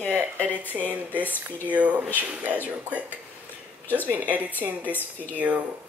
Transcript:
Here editing this video. Let me show you guys real quick. I've just been editing this video.